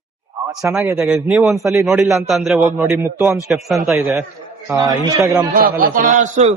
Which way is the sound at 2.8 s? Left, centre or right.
Centre.